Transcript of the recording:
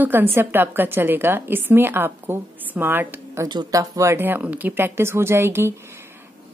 तो कंसेप्ट आपका चलेगा, इसमें आपको स्मार्ट जो टफ वर्ड है उनकी प्रैक्टिस हो जाएगी।